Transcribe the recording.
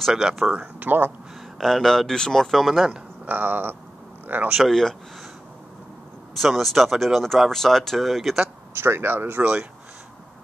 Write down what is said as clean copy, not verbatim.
Save that for tomorrow and do some more filming then. And I'll show you some of the stuff I did on the driver's side to get that straightened out. It was really